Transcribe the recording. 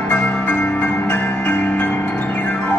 (no speech)